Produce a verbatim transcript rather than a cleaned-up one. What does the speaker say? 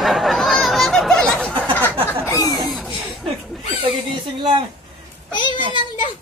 Oh, bakit wala? Nagigising lang. Eh, walang.